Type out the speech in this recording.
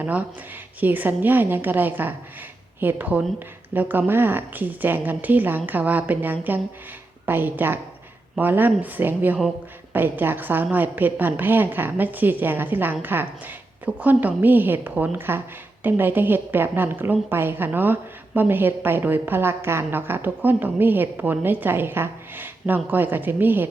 เนาะฉีกสัญญาหยังก็ได้ค่ะ เหตุผลแล้วก็มาชี้แจงกันที่หลังค่ะว่าเป็นหยังจั่ง ไปจากหมอลำเสียงวิหก ไปจากสาวน้อยเพชรบ้านแพงค่ะมาชี้แจงกันที่หลังค่ะ ทุกคนต้องมีเหตุผลค่ะจั่งใดจั่งเฮ็ดแบบนั้นลงไปค่ะเนาะบ่แม่นเฮ็ดไปโดยพลการดอกค่ะ ทุกคนต้องมีเหตุผลในใจค่ะ น้องก้อยก็สิมีเหตุ